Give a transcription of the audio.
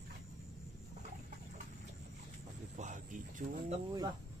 Pagi-pagi cuy.